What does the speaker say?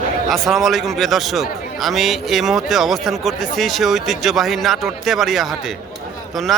আসসালামু আলাইকুম প্রিয় দর্শক, আমি এই মুহূর্তে অবস্থান করতেছি সে ঐতিহ্যবাহী নাটোর তেবাড়িয়া হাটে। তো।